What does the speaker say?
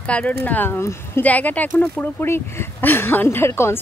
কারণ জায়গাটা এখনো পুরোপুরি আন্ডার।